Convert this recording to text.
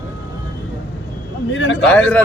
Rajendra.